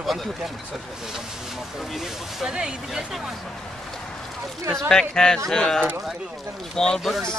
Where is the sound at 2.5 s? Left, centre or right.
Centre.